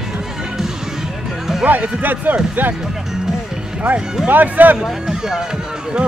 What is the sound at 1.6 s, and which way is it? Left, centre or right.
Speech, right.